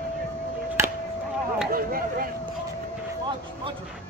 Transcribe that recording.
Watch.